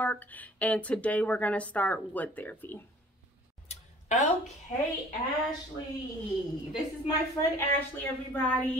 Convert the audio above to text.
And today we're gonna start wood therapy. Okay, Ashley. This is my friend Ashley, everybody.